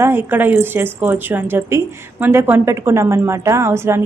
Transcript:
ఇక్కడ యూస్ చేసుకోవచ్చు అని చెప్పి ముందే కొనిపెట్టుకున్నాం అనమాట అవసరానికి.